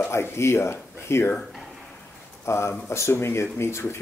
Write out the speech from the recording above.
Idea here, assuming it meets with